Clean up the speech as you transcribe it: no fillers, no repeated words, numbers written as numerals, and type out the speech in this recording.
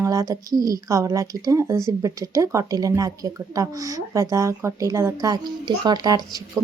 അതൊക്കെ ഈ കവറിലാക്കിയിട്ട് അത് സിബിട്ടിട്ട് കൊട്ടയിൽ തന്നെ ആക്കി വെക്കും കേട്ടോ. അപ്പോൾ അതാ കൊട്ടയിൽ അതൊക്കെ ആക്കിയിട്ട് കൊട്ട അടച്ചിക്കും.